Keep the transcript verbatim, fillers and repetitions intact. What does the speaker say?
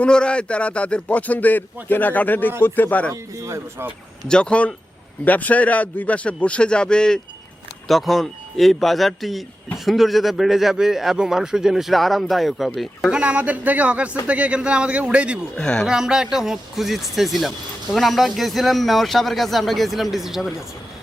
পুনরায় তারা তাদের পছন্দের কেনাকাটাটি করতে পারেন। যখন ব্যবসায়ীরা দুই পাশে বসে যাবে তখন এই বাজারটি সৌন্দর্যতা বেড়ে যাবে এবং মানুষের জন্য সেটা আরামদায়ক হবে। তখন আমাদের থেকে হকার্সের থেকে এখান থেকে আমাদেরকে উড়াই দিব। হ্যাঁ। তখন আমরা একটা হোঁত খুঁজে চেয়েছিলাম, তখন আমরা গেছিলাম মেয়র সাহেবের কাছে, আমরা গেছিলাম ডিসি সাহেবের কাছে।